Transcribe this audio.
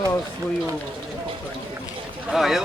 Свою. А, я.